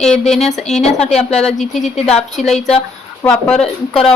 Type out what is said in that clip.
येण्यासाठी आपल्याला जिथे जिथे दाब शिलाईचा वापर करावा.